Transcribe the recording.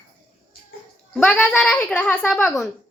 बघा जरा इकडं, हसा बघून.